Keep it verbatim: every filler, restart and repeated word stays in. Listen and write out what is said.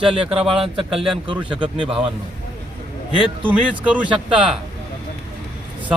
लेकराबाळांचं कल्याण करू शकत नाही भावांनो, हे तुम्हीच करू शकता.